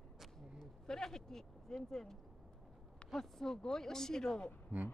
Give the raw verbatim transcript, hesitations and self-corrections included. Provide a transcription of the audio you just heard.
それは平気。全然。あ、すごい後ろ。うん。